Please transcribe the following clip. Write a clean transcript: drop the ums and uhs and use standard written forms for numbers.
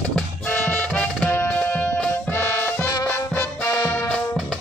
(no speech)